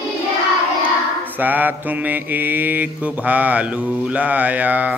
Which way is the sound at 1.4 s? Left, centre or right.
Right.